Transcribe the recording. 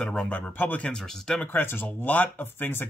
That are run by Republicans versus Democrats. There's a lot of things that